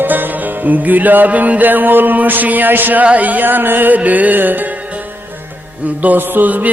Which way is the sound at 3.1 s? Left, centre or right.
Right.